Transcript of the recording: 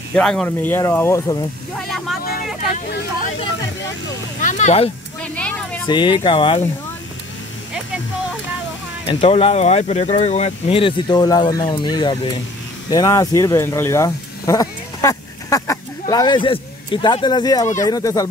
Gran hormiguero baboso, ¿no? Yo se las mato en el ¿Cuál? Veneno. Sí, cabal. Es que en todos lados hay. En todos lados hay, pero yo creo que con mire si todos lados andan hormigas, ve. De nada sirve en realidad. La veces, quítate la silla porque ahí no te salvó.